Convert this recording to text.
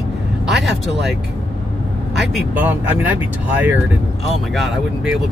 I'd have to like, I'd be bummed. I mean, I'd be tired and oh my God, I wouldn't be able